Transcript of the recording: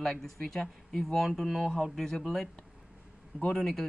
Like this feature. If you want to know how to disable it, go to Nikhel